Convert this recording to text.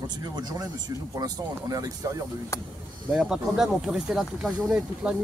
Continuez votre journée, monsieur. Nous, pour l'instant, on est à l'extérieur de l'usine. Il n'y a pas de problème, on peut rester là toute la journée, toute la nuit.